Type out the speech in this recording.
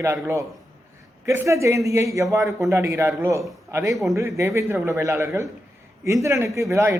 கிருஷ்ண ஜெயந்தியை எவ்வாறு கொண்டாடுகிறார்களோ அதே போன்று தேவேந்திர குல வேளாளர்கள் இந்திரனுக்கு விழா.